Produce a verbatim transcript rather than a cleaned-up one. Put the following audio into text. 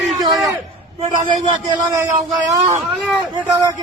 बेटा नहीं, मैं अकेला रह जाऊंगा यार। बेटा, मैं।